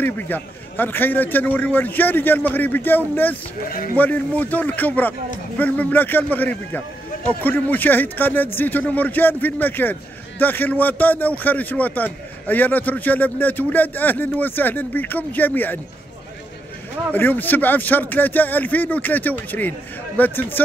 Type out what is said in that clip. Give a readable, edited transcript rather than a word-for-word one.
المغربية. هاد الخيرات تنوريوها الجالية المغربية والناس مالي المدن الكبرى في المملكة المغربية، وكل مشاهد قناة زيتون ومرجان في المكان داخل الوطن أو خارج الوطن. أيا رجال بنات ولاد، أهلا وسهلا بكم جميعا. اليوم 7 في شهر 3 2023. ما تنسى.